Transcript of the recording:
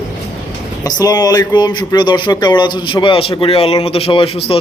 আসসালামু আলাইকুম সুপ্রিয় দর্শক, কেমন আছেন সবাই? আশা করি আল্লাহর মতো সবাই সুস্থ।